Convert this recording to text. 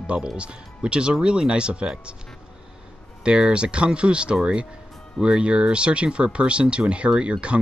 bubbles, which is a really nice effect. There's a Kung Fu story where you're searching for a person to inherit your Kung